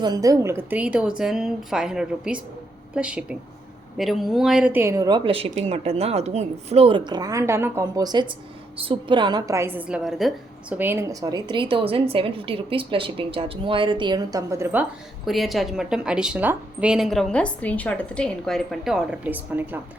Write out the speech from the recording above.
வந்து உங்களுக்கு ₹3500 plus shipping. வெறும் 3500 ரூவா ப்ளஸ் ஷிப்பிங் மட்டும்தான். அதுவும் இவ்வளோ ஒரு கிராண்டான காம்போ செட்ஸ் சூப்பரான ப்ரைஸஸில் வருது. ஸோ வேணுங்க, sorry, ₹3750 plus shipping charge. 3750 ரூபா கொரியர் சார்ஜ் மட்டும் அடிஷ்னலாக. வேணுங்கிறவங்க ஸ்க்ரீன்ஷாட் எடுத்துகிட்டு என்கொயரி பண்ணிட்டு ஆர்டர் ப்ளேஸ் பண்ணிக்கலாம்.